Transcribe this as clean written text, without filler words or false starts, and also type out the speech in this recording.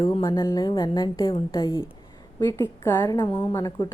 మనల్ని వెన్నంటే ఉంటాయి. వీటికి కారణము మన.